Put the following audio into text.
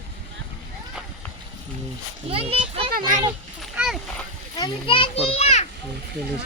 ઉપર લખેલું.